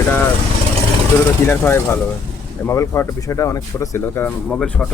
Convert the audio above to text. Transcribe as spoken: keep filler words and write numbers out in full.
এটা দ্রুত ক্লিয়ার করাই ভালো। মোবাইল খাওয়াটা বিষয়টা অনেক ছোটো ছিল, কারণ মোবাইল শর্ট।